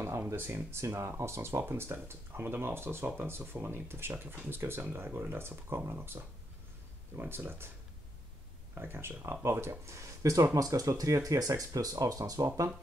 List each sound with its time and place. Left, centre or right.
0.3 s speech: right
8.7 s speech: right